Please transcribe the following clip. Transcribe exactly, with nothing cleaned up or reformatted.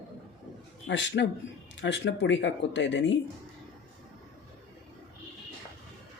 ಅರಿಶಿನ ಅರಿಶಿನ ಪುಡಿ ಹಾಕ್ಕೋತಾ ಇದ್ದೀನಿ.